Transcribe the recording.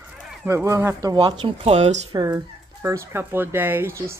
But we'll have to watch them close for the first couple of days just